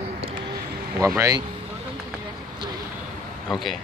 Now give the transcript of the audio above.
What, right? Welcome to Jurassic Park. Okay.